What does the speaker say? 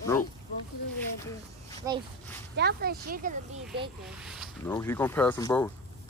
Nope. Both of them gonna be like, definitely she's gonna be bigger. No, he gonna pass them both.